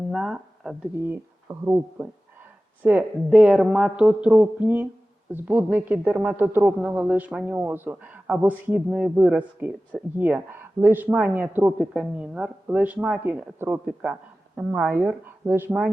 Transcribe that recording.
На дві групи. Це дерматотропні збудники дерматотропного лейшманіозу або східної виразки, це є лейшманія тропіка мінор, лейшманія тропіка майор, лейшманія.